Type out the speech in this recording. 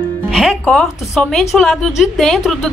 Recorto somente o lado de dentro do